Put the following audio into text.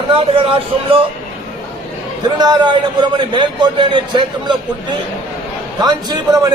కర్ణాటక రాష్ట్రంలో తిరునారాయణపురం అని మేల్కోట అనే క్షేత్రంలో పుట్టి కాంచీపురం అనే